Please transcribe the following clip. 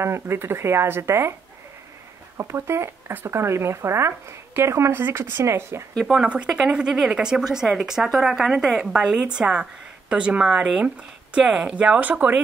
Αν δείτε ότι χρειάζεται. Οπότε ας το κάνω άλλη μια φορά και έρχομαι να σας δείξω τη συνέχεια. Λοιπόν, αφού έχετε κάνει αυτή τη διαδικασία που σας έδειξα, τώρα κάνετε μπαλίτσα το ζυμάρι και για όσα κορίτσια